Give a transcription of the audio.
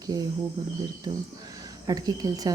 ಹೂ ಬಂದುಬಿಡ್ತು. ಅಡುಗೆ ಕೆಲಸ.